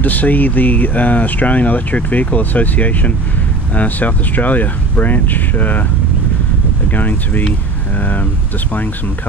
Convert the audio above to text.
To see the Australian Electric Vehicle Association South Australia branch are going to be displaying some